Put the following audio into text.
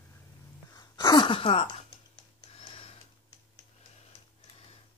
Ha ha ha.